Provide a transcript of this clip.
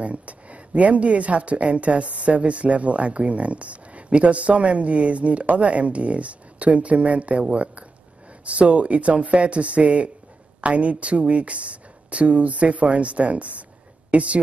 The MDAs have to enter service level agreements because some MDAs need other MDAs to implement their work. So it's unfair to say, I need 2 weeks to, say, for instance, issue